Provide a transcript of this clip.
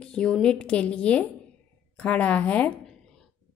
Unit के लिए खड़ा है।